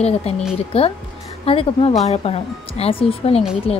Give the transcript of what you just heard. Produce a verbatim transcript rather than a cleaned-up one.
சீரக தண்ணி இருக்குது. அதுக்கப்புறமா வாழைப்பழம். ஆஸ் யூஷுவல் எங்கள் வீட்டில்.